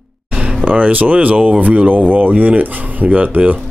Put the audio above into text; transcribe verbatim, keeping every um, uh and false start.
All right, so here's an overview of the overall unit. We got the